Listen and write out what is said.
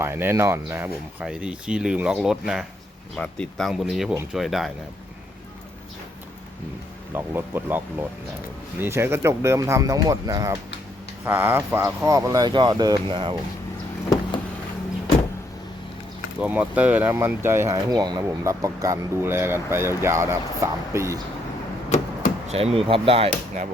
ายแน่นอนนะครับผมใครที่ขี้ลืมล็อกรถนะ มาติดตั้งตัวนี้ผมช่วยได้นะครับ ล็อกรถปลดล็อกรถนะครับผมนี่ใช้กระจกเดิมทำทั้งหมดนะครับ ขาฝาครอบอะไรก็เดิมนะครับผม ตัวมอเตอร์นะมั่นใจหายห่วงนะผมรับประกันดูแลกันไปยาวๆนะครับ3 ปี ใช้มือพับได้นะครับ